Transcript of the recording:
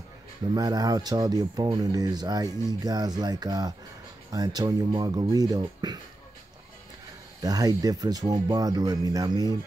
No matter how tall the opponent is, i.e. guys like Antonio Margarito, the height difference won't bother him, you know what I mean?